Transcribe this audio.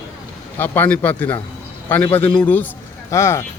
আর পানিপাতি না, পানিপাতি নুডলস, হ্যাঁ।